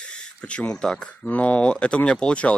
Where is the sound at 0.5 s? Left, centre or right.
Centre.